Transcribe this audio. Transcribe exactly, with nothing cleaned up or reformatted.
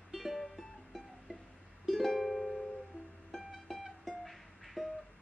(no speech)